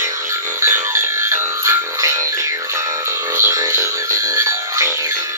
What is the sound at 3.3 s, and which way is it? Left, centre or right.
Music, right.